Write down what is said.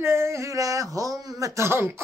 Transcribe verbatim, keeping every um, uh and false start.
Ülehomme tango.